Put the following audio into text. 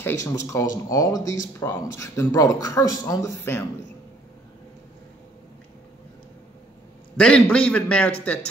Was causing all of these problems, then brought a curse on the family. They didn't believe in marriage at that